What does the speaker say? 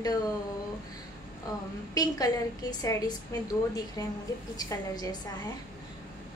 Pink colour की side इसमें दो दिख रहे होंगे, पीच कलर जैसा है।